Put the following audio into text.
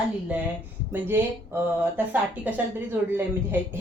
लिहिलंय, म्हणजे आता साठी कशाला तरी जोडलंय, म्हणजे.